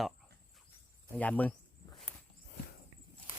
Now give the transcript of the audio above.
มายามมึง